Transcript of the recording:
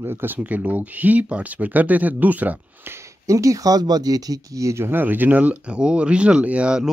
किस्म के लोग ही पार्टिसिपेट करते थे। दूसरा, इनकी ख़ास बात ये थी कि ये जो है ना रीजनल या।